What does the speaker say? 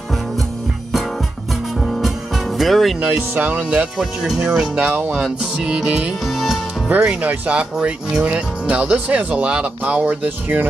Very nice sound, and that's what you're hearing now on CD. Very nice operating unit. Now this has a lot of power, this unit.